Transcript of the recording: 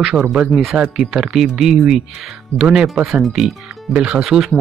और बज़मी साहब की तरतीब दी हुई धुनें पसंद थी। बिलखसूस।